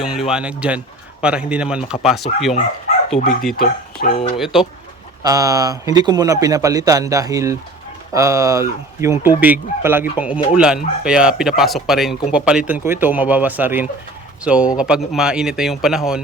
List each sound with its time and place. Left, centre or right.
0.0 s speech: centre
3.6 s speech: left
4.4 s speech: centre
5.2 s a man's voice: centre